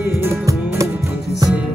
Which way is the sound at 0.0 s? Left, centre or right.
Right.